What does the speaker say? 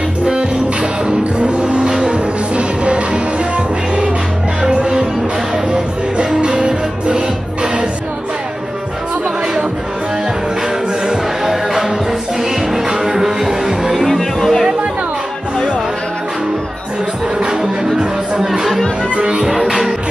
Mama kayo. Ano?